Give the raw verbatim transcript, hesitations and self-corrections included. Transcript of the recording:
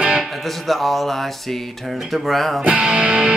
And this is the All I See Turns to Brown.